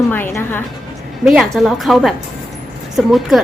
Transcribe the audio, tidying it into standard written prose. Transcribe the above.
ำไมนะคะ ไม่อยากจะล็อกเขาแบบ สมมุติเกิด